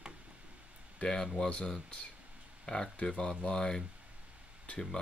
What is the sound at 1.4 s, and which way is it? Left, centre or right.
Speech, left.